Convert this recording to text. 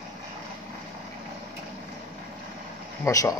ما شاء.